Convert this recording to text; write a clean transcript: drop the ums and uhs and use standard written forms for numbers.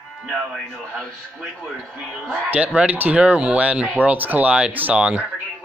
Now I know how Squidward feels. Get ready to hear When Worlds Collide song.